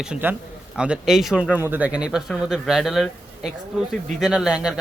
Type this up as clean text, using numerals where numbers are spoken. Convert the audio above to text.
চান আমাদের এই শোরুমটার মধ্যে দেখেন, এই পাশটার মধ্যে ব্রাইডালের এক্সক্লুসিভ ডিজাইনার লেহেঙ্গার।